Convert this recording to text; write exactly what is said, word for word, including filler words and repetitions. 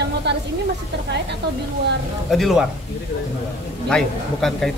Yang notaris ini masih terkait atau di luar? Eh, di luar. Di luar. Lain, bukan kaitan.